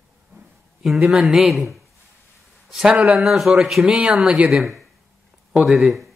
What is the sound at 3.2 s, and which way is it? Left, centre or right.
Speech, centre.